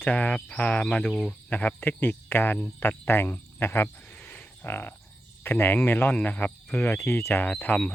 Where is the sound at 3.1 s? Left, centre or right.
Left.